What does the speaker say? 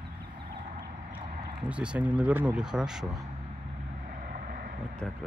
Ну, здесь они навернули хорошо. Вот так.